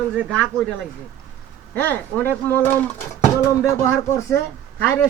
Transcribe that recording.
যে গা কইরা লাগছে, হ্যাঁ, অনেক মলম টলম ব্যবহার করছে। হায়রে।